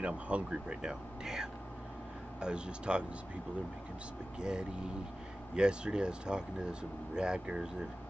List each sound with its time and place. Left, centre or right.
0.0 s speech: right
4.4 s speech: centre